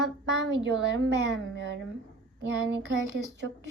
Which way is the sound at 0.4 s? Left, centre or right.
Right.